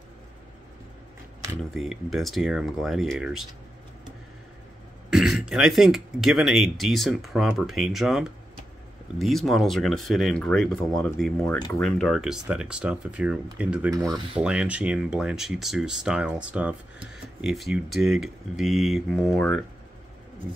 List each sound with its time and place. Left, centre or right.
1.8 s speech: centre
5.1 s speech: centre
13.9 s rub: centre
14.4 s speech: centre